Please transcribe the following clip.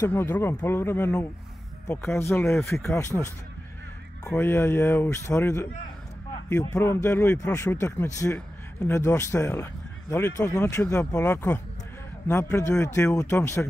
Posebno u drugom poluvremenu pokazala efikasnost koja je u stvari i u prvom delu i prošloj utakmici nedostajala. Da li to znači da polako napredujete u tom segmentu?